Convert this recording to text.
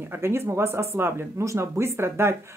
Организм у вас ослаблен. Нужно быстро дать.